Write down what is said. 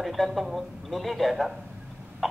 Return तो मिल ही जाएगा।